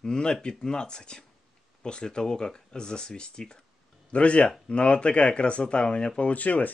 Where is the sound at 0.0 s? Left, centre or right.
Centre.